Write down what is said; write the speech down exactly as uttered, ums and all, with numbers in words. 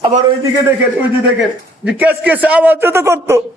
আবার ওইদিকে দেখেন, ওইদিকে দেখেন যে ক্যাশ ক্যাশ আওয়াজ তো করতো।